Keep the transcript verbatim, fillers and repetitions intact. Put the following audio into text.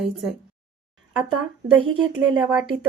आहे. आता दही घेतलेल्या वाटीत.